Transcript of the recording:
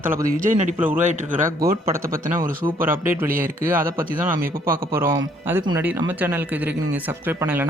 தளபதி விஜய் நடிப்பில் உருவாயிட்டு இருக்கிற கோட் படத்தை பற்றின ஒரு சூப்பர் அப்டேட் வெளியாக இருக்குது. அதை பற்றி தான் நாம் இப்போ பார்க்க போகிறோம். அதுக்கு முன்னாடி நம்ம சேனலுக்கு இது வரைக்கும் நீங்கள் சப்ஸ்கிரைப் பண்ணலைன்னா